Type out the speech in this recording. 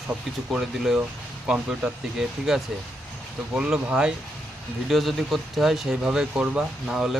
সব কিছু করে দিল কম্পিউটার থেকে, ঠিক আছে। তো বললো ভাই ভিডিও যদি করতে হয় সেইভাবেই করবা, না হলে।